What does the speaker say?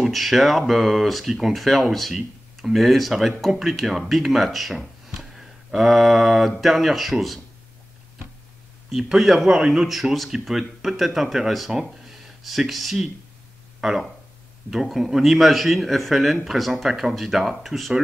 Cherb, ce qu'il compte faire aussi. Mais ça va être compliqué, un big match. Dernière chose. Il peut y avoir une autre chose qui peut être peut-être intéressante. C'est que si... Alors, donc on imagine FLN présente un candidat tout seul.